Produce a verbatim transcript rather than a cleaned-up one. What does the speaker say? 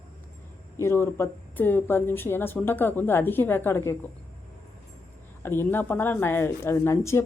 இது ஒரு பத்து பதினஞ்சு நிமிஷம். ஏன்னா சுண்டக்காய்க்கு வந்து அதிக வேக்காடு கேட்கும். அது என்ன பண்ணாலும் ந அது நஞ்சே.